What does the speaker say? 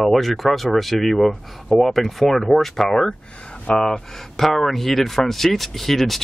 A luxury crossover SUV with a whopping 400 horsepower, power and heated front seats, heated